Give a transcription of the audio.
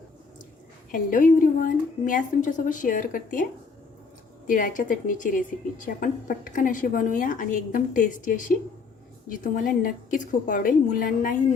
Hello everyone, मी आज तुमच्यासोबत share करते तिळाच्या चटणीची रेसिपी, जी आपण पटकन अशी बनवूया आणि एकदम टेस्टी अशी, जी तुम्हाला नक्कीच खूप आवडेल, मुलांनाही.